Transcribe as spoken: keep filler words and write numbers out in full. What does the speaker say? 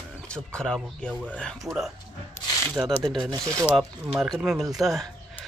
सब ख़राब हो गया हुआ है पूरा ज़्यादा दिन रहने से। तो आप मार्केट में मिलता है।